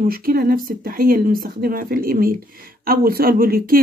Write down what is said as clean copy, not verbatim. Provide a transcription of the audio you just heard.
مشكلة، نفس التحية اللي مستخدمها في الإيميل. أول سؤال بيقول لي.